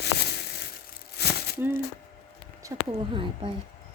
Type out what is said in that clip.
ชะพูหายไป